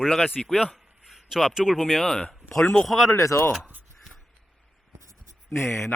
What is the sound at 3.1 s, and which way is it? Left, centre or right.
Speech, left.